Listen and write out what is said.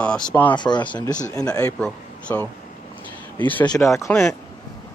Spawn for us, and this is in the April. So these fish that I cleaned.